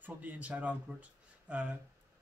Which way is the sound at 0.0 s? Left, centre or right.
Right.